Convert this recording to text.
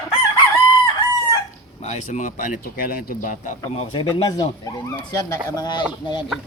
Maayos ang mga paa nito. Kaya lang ito bata pa, mga 7 months, no? 7 months yan, mga 8 na yan, 8.